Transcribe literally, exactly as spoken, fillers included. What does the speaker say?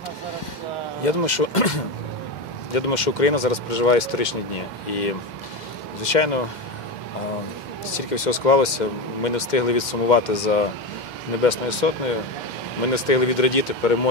Я думаю, що я думаю, що Україна зараз переживає історичні дні. І, звичайно, стільки всього склалося, ми не встигли відсумувати за Небесною Сотнею, ми не встигли відрадіти перемозі.